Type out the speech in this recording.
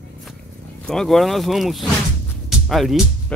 Então agora nós vamos ali.